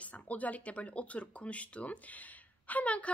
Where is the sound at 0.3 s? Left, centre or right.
Left.